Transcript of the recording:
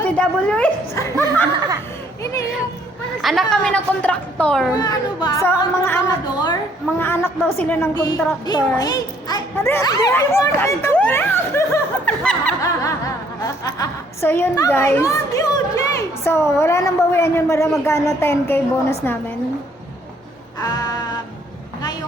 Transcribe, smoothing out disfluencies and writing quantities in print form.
PWH. Hindi yung Anak kami ng kontraktor. Ano ba? So, ang mga anak daw sila ng kontraktor. DOH! Ay, Ano? So yun guys. DOJ! So wala nang bawian yun, madam, magkano 10K bonus namin? Ngayong